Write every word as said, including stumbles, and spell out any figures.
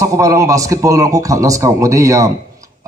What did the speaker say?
Sakobarang basketball-rangko kal·na ska ong·ode ia.